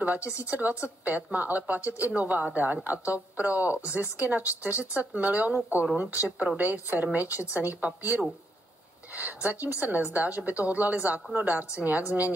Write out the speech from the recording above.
2025 má ale platit i nová daň, a to pro zisky na 40 milionů korun při prodeji firmy či cenných papírů. Zatím se nezdá, že by to hodlali zákonodárci nějak změnit.